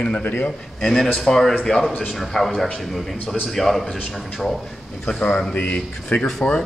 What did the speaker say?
In the video. And then as far as the auto positioner, how he's actually moving. So this is the auto positioner control. You click on the configure for it.